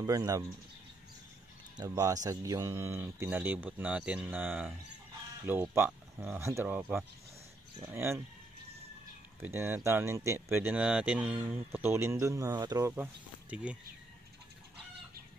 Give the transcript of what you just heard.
Nabasag yung pinalibot natin na lupa, mga katropa. So, ayan. Pwede na natin putulin dun, mga katropa. Sige.